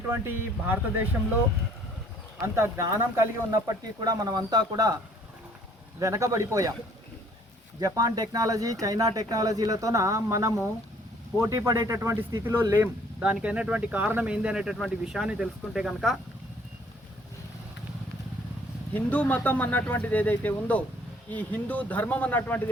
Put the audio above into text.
భారతదేశంలో అంత జ్ఞానం కలిగి ఉన్నప్పటికీ కూడా మనమంతా కూడా వెనకబడిపోయాం. జపాన్ టెక్నాలజీ, చైనా టెక్నాలజీలతోన మనము పోటీ పడేటటువంటి స్థితిలో లేం. దానికైనటువంటి కారణం ఏంది అనేటటువంటి విషయాన్ని తెలుసుకుంటే కనుక, హిందూ మతం అన్నటువంటిది ఏదైతే ఉందో, ఈ హిందూ ధర్మం అన్నటువంటిది.